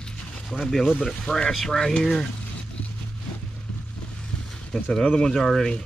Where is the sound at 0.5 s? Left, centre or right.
Centre.